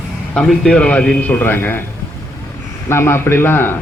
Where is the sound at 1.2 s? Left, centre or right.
Left.